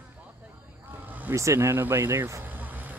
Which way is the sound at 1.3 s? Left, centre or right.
Right.